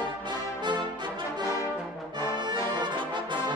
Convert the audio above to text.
(no speech)